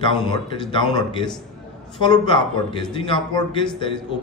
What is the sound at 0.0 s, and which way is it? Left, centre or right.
A man's voice, centre.